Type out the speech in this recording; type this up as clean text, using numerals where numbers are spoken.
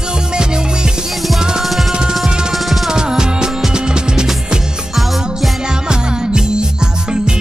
So many wicked ones. How can a man be happy?